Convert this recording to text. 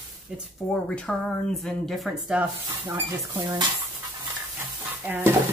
It's for returns and different stuff, not just clearance. And